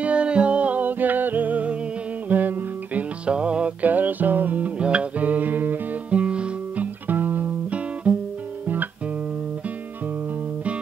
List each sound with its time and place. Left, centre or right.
0.0 s music: centre
6.0 s guitar: centre
7.1 s music: right